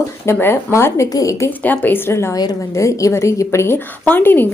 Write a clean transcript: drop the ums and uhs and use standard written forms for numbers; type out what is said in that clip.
நம்ம மாறனுக்கு எகென்ஸ்டாக பேசுகிற லாயர் வந்து இவர் இப்படி பாண்டியன்.